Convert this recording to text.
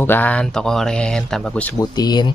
Kan toko oren tanpa gue sebutin.